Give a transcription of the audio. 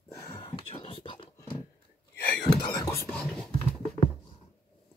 Gdzie ono spadło? Jeju, jak daleko spadło.